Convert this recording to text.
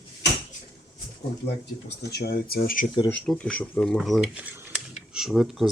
В комплекті постачаються аж 4 штуки, щоб ви могли швидко.